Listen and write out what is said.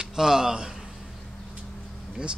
I guess.